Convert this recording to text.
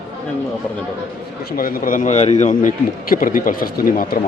ഞാൻ പറഞ്ഞിട്ടുണ്ട്. പ്രോസിക്യൂഷൻ പറയുന്ന പ്രധാനമായ കാര്യം ഇത് മുഖ്യപ്രതി പൾസർ സുനി മാത്രമാണ്.